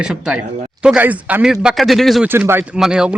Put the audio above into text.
সপ্তাহে। তো গাইজ, আমি বাক্কা দেরি গেছি, বুঝছইন ভাই, মানে ওগুলো।